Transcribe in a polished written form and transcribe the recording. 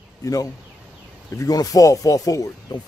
You know, if you're gonna fall, fall forward. Don't.